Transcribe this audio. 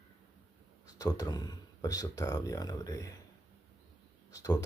ஸ்தோத்திரம் பரிசுத்த ஆவியானவரே, ஸ்தோத்திரம்.